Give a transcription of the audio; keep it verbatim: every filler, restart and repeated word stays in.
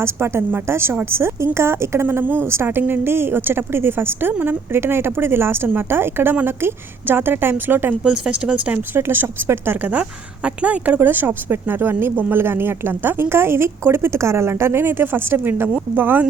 Last part అనమాట shorts. ఇంకా ఇక్కడ మనము స్టార్టింగ్ నుండి వచ్చేటప్పుడు ఇది ఫస్ట్, మనం రిటర్న్ అయ్యేటప్పుడు ఇది లాస్ట్ అనమాట. ఇక్కడ మనకి జాతర టైమ్స్ లో, temples festivals times లో ఇట్లా షాప్స్ పెడతారు కదా, అట్లా ఇక్కడ కూడా షాప్స్ పెట్టినారు, అన్ని బొమ్మలు కానీ అట్లంతా. ఇంకా ఇవి కొడిపిత్తు కారాలంట. నేనైతే ఫస్ట్ టైం వినడము, బాగుంది.